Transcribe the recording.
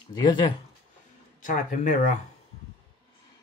The other type of mirror.